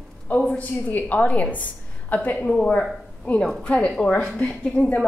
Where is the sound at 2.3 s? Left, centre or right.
Centre.